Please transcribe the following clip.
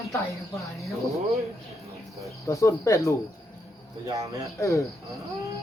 ไต่กว่านี่เนาะ โอ้ย ปลาส้น8 โล ตัวอย่างเนี้ย เออ อ๋อ